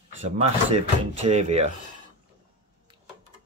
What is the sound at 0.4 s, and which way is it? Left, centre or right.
Speech, centre.